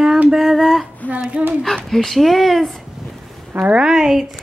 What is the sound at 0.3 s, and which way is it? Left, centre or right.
Child singing, centre.